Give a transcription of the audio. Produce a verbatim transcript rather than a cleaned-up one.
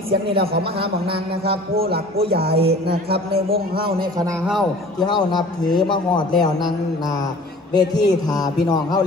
เสียงนี้เราขอมาหาหมองนางนะครับ ผู้หลักผู้ใหญ่นะครับ ในวงเฮ้าในคณะเฮ้าที่เฮ้านับถือมาหอดแล้วนางนาเวทีถาพี่น้องเฮ้า